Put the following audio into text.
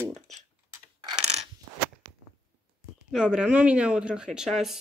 Kurczę. Dobra, no minęło trochę czasu.